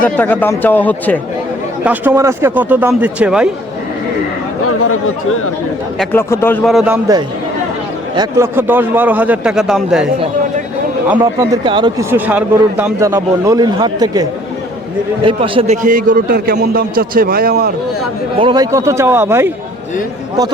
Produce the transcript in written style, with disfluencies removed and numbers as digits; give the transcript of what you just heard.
টাকা দাম চাওয়া হচ্ছে। কাস্টমার আজকে কত দাম দিচ্ছে ভাই? 1 লক্ষ 10-12 দাম দেয়। 1,10-12 হাজার টাকা দাম দেয়। আমরা আপনাদেরকে আরো কিছু ষাঁড় গরুর দাম জানাবো নলিন হাট থেকে। এই পাশে দেখি এই গরুটার কেমন দাম চাচ্ছে ভাই আমার। বড় ভাই, কত চাওয়া ভাই? কত?